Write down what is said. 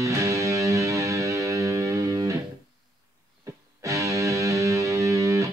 (no speech)